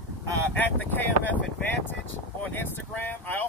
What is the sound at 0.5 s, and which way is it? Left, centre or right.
Speech, left.